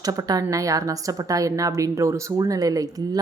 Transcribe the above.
கஷ்டப்பட்டா என்ன, யார் நஷ்டப்பட்டா என்ன அப்படின்ற ஒரு சூழ்நிலையில்.